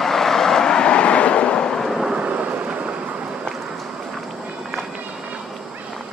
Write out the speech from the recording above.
(no speech)